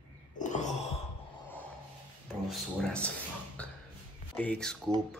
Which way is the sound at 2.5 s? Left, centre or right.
Centre.